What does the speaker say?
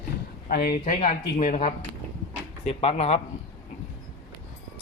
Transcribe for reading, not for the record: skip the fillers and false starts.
ไอใช้งานจริงเลยนะครับ เสียบปลั๊กนะครับ